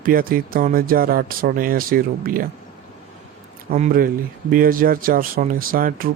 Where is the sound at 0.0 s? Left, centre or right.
Right.